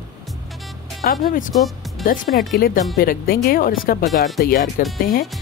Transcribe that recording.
अब हम इसको 10 मिनट के लिए दम पे रख देंगे और इसका बघार तैयार करते हैं।